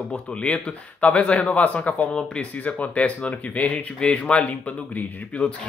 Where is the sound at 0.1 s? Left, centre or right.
Left.